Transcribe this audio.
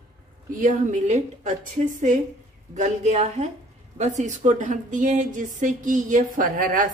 यह मिलेट अच्छे से गल गया है, बस इसको ढक दिए हैं जिससे कि ये फरहरा।